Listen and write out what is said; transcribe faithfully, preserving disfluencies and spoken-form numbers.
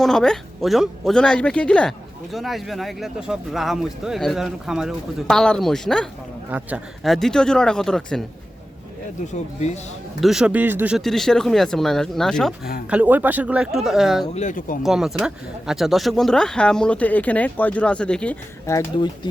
কেমন হবে ওজন? ওজন আসবে কি এগুলা? ওজন আসবে না, এগুলা তো সব রাহা মহিষ তো, এগুলা ধরেন খামারে উপযুক্ত। পালার মহিষ না? আচ্ছা, আহ, দ্বিতীয় জোড়াটা কত রাখছেন? এ দুশো বিশ। দুইশো বিশ, দুইশো তিরিশ এরকমই আছে মনে হয় না? সব হ্যাঁ। খালি ওই পাশের গুলো একটু আহ, ওগুলো একটু কম। কম আছে না? আচ্ছা দর্শক বন্ধুরা, হ্যাঁ, মূলত এখানে কয় জোড়া আছে দেখি, এক দুই তিন।